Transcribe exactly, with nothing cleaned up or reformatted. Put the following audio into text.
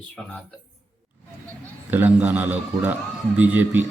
విశ్వనాథ్. తెలంగాణలో కూడా బీజేపీ.